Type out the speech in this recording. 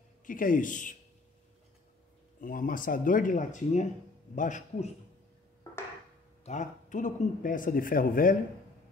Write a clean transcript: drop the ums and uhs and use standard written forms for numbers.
O que que é isso? Um amassador de latinha baixo custo, tá? Tudo com peça de ferro velho.